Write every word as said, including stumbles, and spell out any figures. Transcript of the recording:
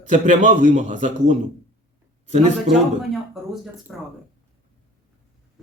Це пряма вимога закону. Це На не спроби. затягування розгляд справи.